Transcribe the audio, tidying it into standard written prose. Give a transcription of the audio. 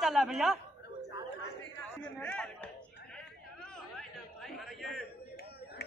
चल रहा है भैया?